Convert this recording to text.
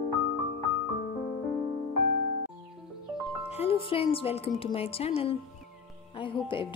Hello friends, welcome to my channel. I hope